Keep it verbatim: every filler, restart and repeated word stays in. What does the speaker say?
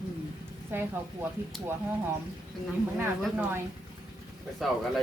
ใส่ข้าวคั่วพริกขั่วหัวหอมบีบมะนาวจักหน่อย ไปเศร้ากันอะไร